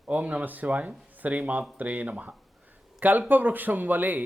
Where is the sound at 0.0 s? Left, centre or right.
Right.